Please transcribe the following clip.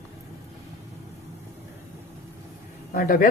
डब्यात.